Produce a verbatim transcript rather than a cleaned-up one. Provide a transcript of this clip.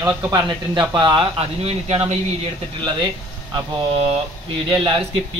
നിങ്ങളൊക്കെ പറഞ്ഞിട്ടുണ്ട്. അപ്പൊ ആ അതിനു വേണ്ടിയിട്ടാണ് നമ്മൾ ഈ വീഡിയോ എടുത്തിട്ടുള്ളത്. അപ്പോ വീഡിയോ എല്ലാവരും സ്കിപ്പ്.